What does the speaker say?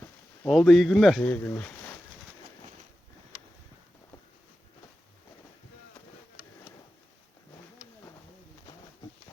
Oldu, iyi günler. İyi günler.